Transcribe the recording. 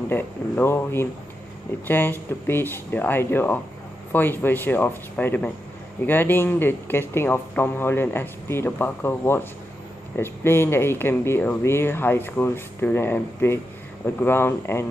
That allowed him the chance to pitch the idea for his version of Spider-Man. Regarding the casting of Tom Holland as Peter Parker, Watts explained that he can be a real high school student and play a ground and